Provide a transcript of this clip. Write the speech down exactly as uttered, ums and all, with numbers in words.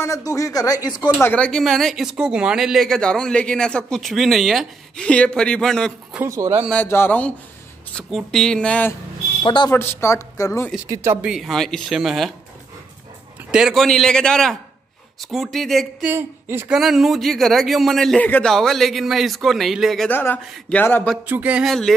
मैंने दुखी कर रहा है, इसको लग रहा है कि मैंने इसको घुमाने लेके जा रहा हूँ, लेकिन ऐसा कुछ भी नहीं है। ये फरी फंड में खुश हो रहा है। मैं जा रहा हूँ, स्कूटी ने फटाफट स्टार्ट कर लूँ, इसकी चाबी हाँ इससे में है। तेरे को नहीं लेके जा रहा। स्कूटी देखते इसका ना नू जी कर रहा कि मैंने लेके जाऊंगा, लेकिन मैं इसको नहीं लेके जा रहा। ग्यारह बज चुके हैं, ले।